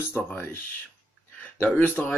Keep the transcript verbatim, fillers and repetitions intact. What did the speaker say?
Österreich. Der Österreicher.